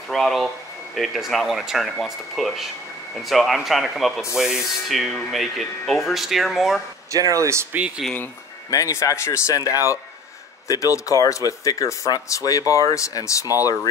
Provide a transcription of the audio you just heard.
Throttle, it does not want to turn, it wants to push. And so I'm trying to come up with ways to make it oversteer more. Generally speaking, manufacturers send out, they build cars with thicker front sway bars and smaller rear.